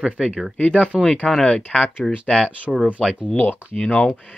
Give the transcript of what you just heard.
Figure. He definitely kind of captures that sort of like look, you know?